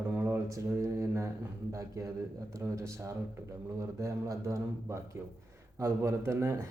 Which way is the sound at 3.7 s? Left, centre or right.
Right.